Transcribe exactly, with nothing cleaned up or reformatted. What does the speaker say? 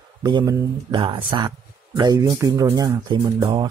Bây giờ mình đã sạc đầy viên pin rồi nha, thì mình đo.